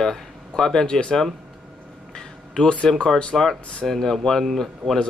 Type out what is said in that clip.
Quadband GSM, dual SIM card slots, and one is